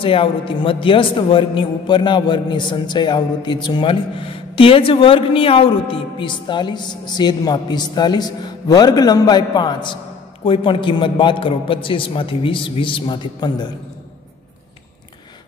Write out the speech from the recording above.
આવૃત્તિ મધ્યસ્થ વર્ગની ઉપરના વર્ગની સંચય આવૃત્તિ 44, તે જ વર્ગની આવૃત્તિ 45, છેદમાં 45, વર્ગ લંબાઈ 5, કોઈ પણ કિંમત બાદ કરો, 25માંથી 20, 20માંથી 15.